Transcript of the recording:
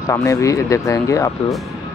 सामने भी देख रहे होंगे आप।